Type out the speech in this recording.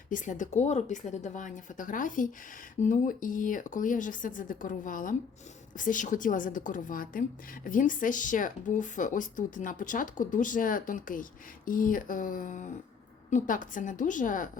Після декору, після додавання фотографій. Ну і коли я вже все задекорувала, все, що хотіла задекорувати, він все ще був ось тут на початку дуже тонкий. І ну так, це не дуже.